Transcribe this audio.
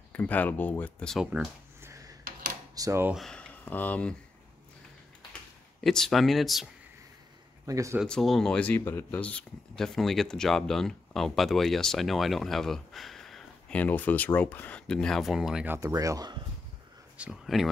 compatible with this opener. So, it's, I mean, it's, like I said, it's a little noisy, but it does definitely get the job done. Oh, by the way, yes, I know I don't have a handle for this rope. Didn't have one when I got the rail. So anyway.